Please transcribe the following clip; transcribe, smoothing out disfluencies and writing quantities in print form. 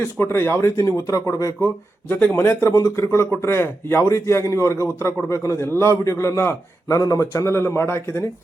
ಕೊಟ್ಟರೆ ಯಾವ ರೀತಿ ನೀವು ಉತ್ತರ ಕೊಡಬೇಕು, ಜೊತೆಗೆ ಮನೆ ಹತ್ರ ಬಂದು ಕಿರುಕುಳ ಕೊಟ್ಟರೆ ಯಾವ ರೀತಿಯಾಗಿ ನೀವು ಅವ್ರಿಗೆ ಉತ್ತರ ಕೊಡಬೇಕು ಅನ್ನೋದು ಎಲ್ಲ ವಿಡಿಯೋಗಳನ್ನ ನಾನು ನಮ್ಮ ಚಾನಲ್ ಅಲ್ಲಿ ಮಾಡಾಕಿದ್ದೀನಿ.